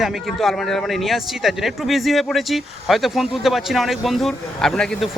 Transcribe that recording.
আমি কিন্তু আলমারি আলমারি নিয়ে আসছি, তার জন্য একটু বিজি হয়ে পড়েছি, হয়তো ফোন তুলতে পারছি না অনেক বন্ধুর। আপনারা কিন্তু।